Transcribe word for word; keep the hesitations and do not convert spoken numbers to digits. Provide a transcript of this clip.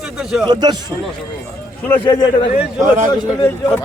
চোদ্দশো, ষোলোশো, এই যে এটা।